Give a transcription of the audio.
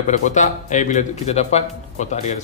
Daripada kotak, bila kita dapat kotak dia.